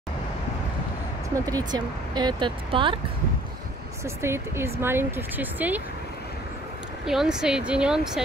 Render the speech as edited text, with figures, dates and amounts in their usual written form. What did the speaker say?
Смотрите, этот парк состоит из маленьких частей, и он соединен.